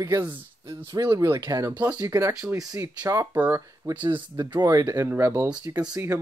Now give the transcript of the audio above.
Because it's really, really canon. Plus, you can actually see Chopper, which is the droid in Rebels. You can see him